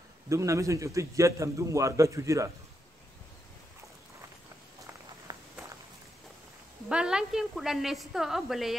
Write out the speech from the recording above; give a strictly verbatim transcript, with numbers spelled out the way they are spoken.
Dub namni sun cufti ji'attam dub waa argachuu jiraatu. Ballankiin kudhanneessitoo obboleeyyan.